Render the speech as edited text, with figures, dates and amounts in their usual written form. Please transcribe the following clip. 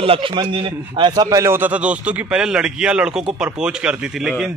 लक्ष्मण जी ने ऐसा पहले होता था दोस्तों कि पहले लड़कियां लड़कों को प्रपोज करती थी, लेकिन।